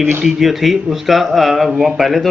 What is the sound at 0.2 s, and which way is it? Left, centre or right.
Speech, centre.